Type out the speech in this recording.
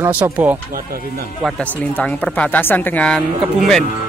Wonosobo. Wadaslintang, perbatasan dengan Kebumen.